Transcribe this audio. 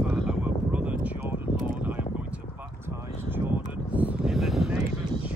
Our brother Jordan, Lord, I am going to baptize Jordan in the name of